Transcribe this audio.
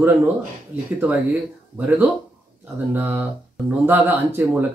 ದೂರನ್ನು ಲಿಖಿತವಾಗಿ ಬರೆದು ಅದನ್ನು ನೋಂದಾದ ಅಂಚೆ ಮೂಲಕ.